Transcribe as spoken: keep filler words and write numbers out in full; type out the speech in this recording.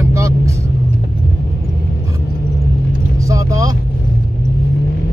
Kaksi. Sata.